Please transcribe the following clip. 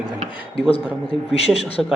झाली. दिवसभरामध्ये विशेष असं.